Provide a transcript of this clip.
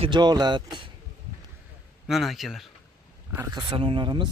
Hijolat. Mana akalar, arqa salonlarimiz.